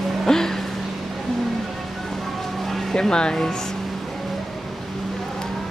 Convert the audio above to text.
O que mais?